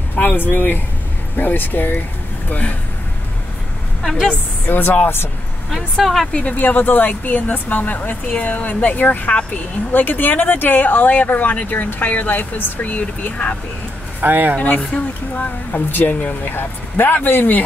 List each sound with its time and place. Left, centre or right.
0.1 s speech: left
4.0 s a woman's voice: centre
4.6 s speech: left
5.7 s speech: centre
6.5 s speech: left
14.2 s speech: right
14.6 s speech: left
15.7 s speech: left
16.1 s speech: left
16.4 s speech: left